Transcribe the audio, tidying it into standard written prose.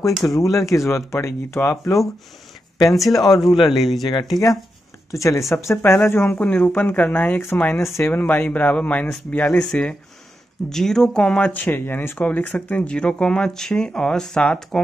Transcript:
एक रूलर की ज़रूरत पड़ेगी, तो आप लोग पेंसिल और रूलर ले लीजिएगा, ठीक है। तो चलिए सबसे पहला जो हमको निरूपण करना है x minus 7y बराबर माइनस 42 से 0, 6, यानी इसको आप लिख सकते हैं 0, 6 और 7,